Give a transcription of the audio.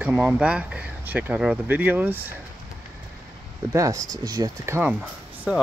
Come on back, check out our other videos. The best is yet to come.